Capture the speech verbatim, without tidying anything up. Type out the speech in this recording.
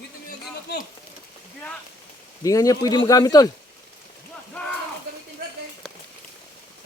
Di nga niya pwede magamit, tol.